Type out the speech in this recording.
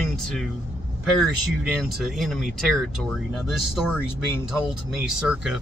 To parachute into enemy territory. Now, this story's being told to me circa